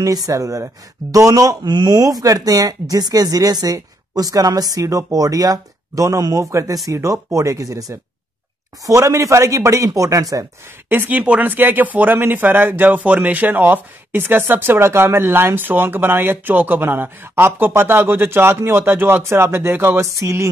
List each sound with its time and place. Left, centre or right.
0.0 s speech: right
10.9 s speech: right
20.0 s speech: right